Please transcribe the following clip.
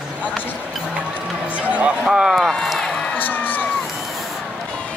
Aceh nomor 9 01.